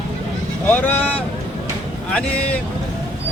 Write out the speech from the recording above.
और आणि.